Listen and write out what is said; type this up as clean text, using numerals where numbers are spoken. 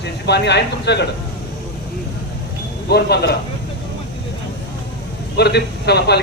पाणी आहे ना तुमच्याकडं? 2.15. बरं, ते चला पालिका.